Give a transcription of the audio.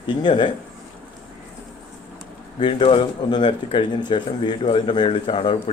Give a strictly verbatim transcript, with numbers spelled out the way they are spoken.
ഇങ്ങനെ വീണ്ടും അത് ഒന്ന് നിരത്തി കഴിഞ്ഞതിന് ശേഷം വീണ്ടും അതിന്റെ മുകളിൽ ചാണകപ്പൊടി.